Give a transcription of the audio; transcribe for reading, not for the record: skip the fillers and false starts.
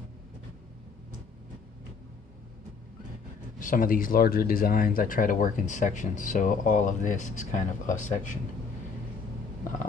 Some of these larger designs I try to work in sections, so all of this is kind of a section.